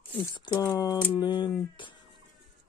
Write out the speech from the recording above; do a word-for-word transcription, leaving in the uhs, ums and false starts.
इसका लेंथ।